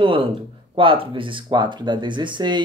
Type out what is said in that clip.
Continuando, 4 vezes 4 dá 16.